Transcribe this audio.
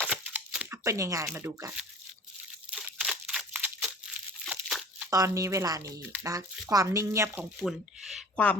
เป็นยังไงมาดูกัน ตอนนี้เวลานี้นะความนิ่งเงียบของคุณ ความ